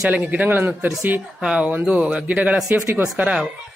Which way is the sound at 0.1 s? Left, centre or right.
Right.